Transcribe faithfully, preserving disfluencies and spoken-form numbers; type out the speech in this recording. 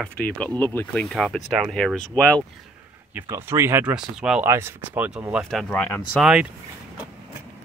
After you've got lovely clean carpets down here as well. You've got three headrests as well, ISOFIX points on the left and right hand side.